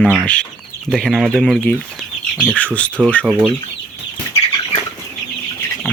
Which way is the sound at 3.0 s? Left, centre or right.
Centre.